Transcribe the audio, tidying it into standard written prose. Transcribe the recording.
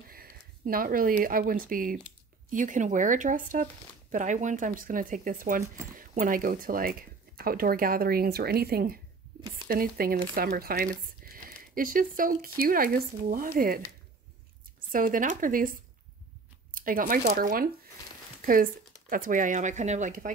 Not really, I wouldn't be, you can wear it dressed up, but I wouldn't. I'm just going to take this one when I go to like outdoor gatherings or anything in the summertime. It's just so cute. I just love it. So then after these, I got my daughter one because that's the way I am. I kind of like, if I